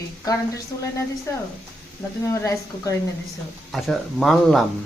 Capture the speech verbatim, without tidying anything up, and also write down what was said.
কারেন্টের চুলা এনে দিছো না তুমি আমার রাইস কুকার এনে দিছো? আচ্ছা মানলাম।